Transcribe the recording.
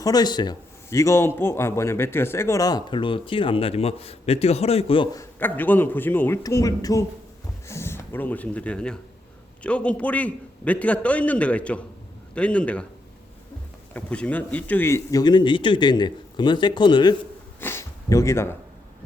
헐어 있어요. 이건 매트가 새 거라 별로 티는 안 나지만 매트가 헐어 있고요. 딱 육안으로 보시면 울퉁불퉁, 뭐라고 말씀드려야 하냐, 조금 볼이 매트가 떠 있는 데가 있죠. 떠 있는 데가 딱 보시면 이쪽이, 여기는 이쪽이 떠 있네요. 그러면 세컨을 여기다가.